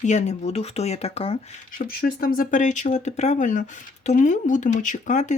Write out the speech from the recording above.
Я не буду, хто я така, щоб щось там заперечувати, правильно. Тому будемо чекати.